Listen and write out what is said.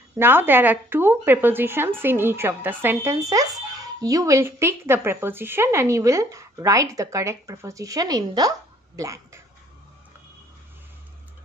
Now there are two prepositions in each of the sentences. You will tick the preposition and you will write the correct preposition in the blank.